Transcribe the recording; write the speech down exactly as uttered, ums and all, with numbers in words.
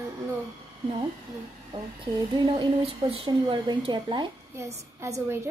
No. No? No. Okay. Do you know in which position you are going to apply? Yes, as a waiter.